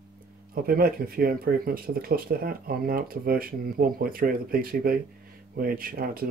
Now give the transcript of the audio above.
I've been making a few improvements to the ClusterHAT. I'm now up to version 1.3 of the PCB, which adds an